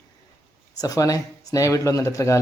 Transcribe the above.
സഫാനെ, സ്നേഹ വീട്ടിൽ വന്നിട്ട് എത്ര കാലം?